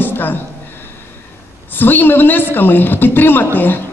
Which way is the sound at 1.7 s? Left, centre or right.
Left.